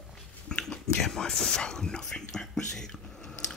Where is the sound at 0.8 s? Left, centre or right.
Left.